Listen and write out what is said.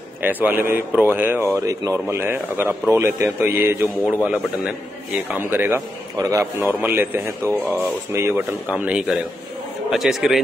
S वाले में भी प्रो है और एक नॉर्मल है। अगर आप प्रो लेते हैं तो ये जो मोड वाला बटन है ये काम करेगा, और अगर आप नॉर्मल लेते हैं तो उसमें ये बटन काम नहीं करेगा। अच्छा, इसकी रेंज।